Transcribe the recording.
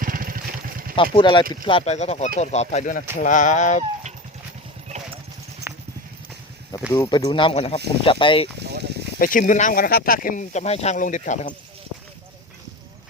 ถ้าพูดอะไรผิดพลาดไปก็ต้องขอโทษขออภัยด้วยนะครับ เราไปดูน้ำก่อนนะครับ ผมจะไปชิมดูน้ำก่อนนะครับ ถ้าเค็มจะไม่ให้ช้างลงเด็ดขาดนะครับ